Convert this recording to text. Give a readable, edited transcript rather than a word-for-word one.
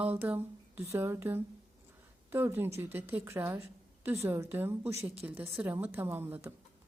Aldım, düz ördüm. Dördüncüyü de tekrar düz ördüm. Bu şekilde sıramı tamamladım.